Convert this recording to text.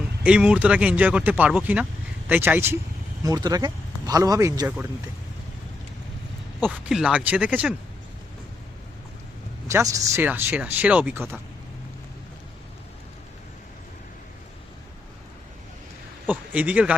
এই মুহূর্তটাকে এনজয় করতে পারবো কি না, তাই চাইছি মুহূর্তটাকে ভালোভাবে এনজয় করে নিতে। ওহ কি লাগছে দেখেছেন, জাস্ট সেরা সেরা সেরা অভিজ্ঞতা। ওহ এইদিকের।